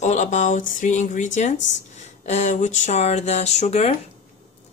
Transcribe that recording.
All about three ingredients, which are the sugar,